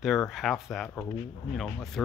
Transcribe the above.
They're half that, or, you know, a third.